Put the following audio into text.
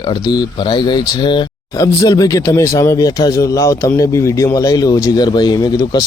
અડધી ભરાઈ ગઈ છે. અફઝલભાઈ કે તમે સામે બેઠા છો, લાવ તમને બી વિડીયોમાં લઈ લો જીગરભાઈ. મેં કીધું.